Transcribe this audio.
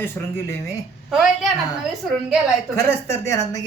विसरून गेलोय मी. होय, ध्यानात विसरून गेलाय तुम्ही. खरंच तर ध्यानात.